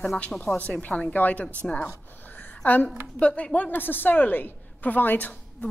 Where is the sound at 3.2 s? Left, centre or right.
Left.